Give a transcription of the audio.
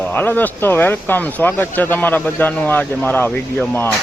હાલો દોસ્તો, welcome, સ્વાગત છે તમારા બધાનું આજે મારા વિડીયોમાં.